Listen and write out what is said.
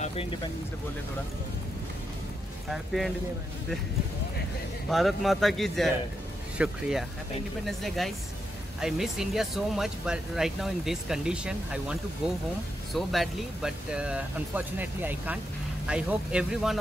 Happy Independence Day बोले थोड़ा। Happy Independence Day. Bharat माता की जय। शुक्रिया। Happy Independence Day, guys. I miss India so much, but right now in this condition, I want to go home so badly, but unfortunately I can't. I hope everyone